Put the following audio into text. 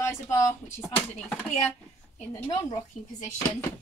Isobar, which is underneath here in the non-rocking position.